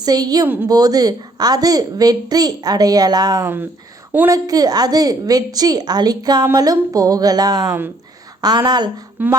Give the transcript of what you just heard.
செய்யும் போது அது வெற்றி அடையலாம். உனக்கு அது வெற்றி அளிக்காமலும் போகலாம். ஆனால்.